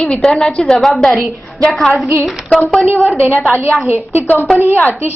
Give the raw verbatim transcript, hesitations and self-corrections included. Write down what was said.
वितरणाची जबाबदारी ज्या खासगी कंपनीवर देण्यात आली आहे, ती कंपनी ही अतिशय.